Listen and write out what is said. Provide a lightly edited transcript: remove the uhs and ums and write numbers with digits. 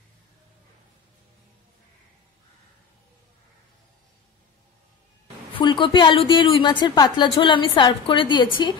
ফুলকপি আলু দিয়ে রুই মাছের পাতলা ঝোল আমি সার্ভ করে দিয়েছি।